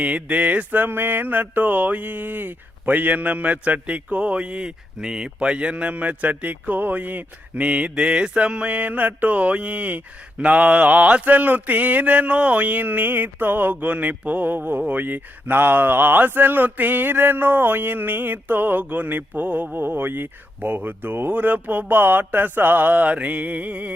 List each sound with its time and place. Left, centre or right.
0.0 s mantra: right